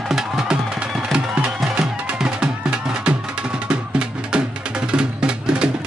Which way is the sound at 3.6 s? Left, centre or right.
Centre.